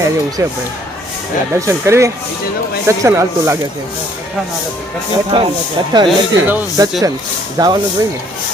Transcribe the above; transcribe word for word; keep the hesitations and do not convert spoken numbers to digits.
એવું છે ભાઈ. એટલે દર્શન કરવી, સત્સંગ હાલતું લાગે છે. કથન કથન નથી, સત્સંગ જવાનું જ હોય ને.